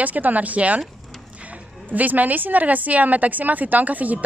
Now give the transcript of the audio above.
Και των αρχαίων, δυσμενή συνεργασία μεταξύ μαθητών καθηγητών.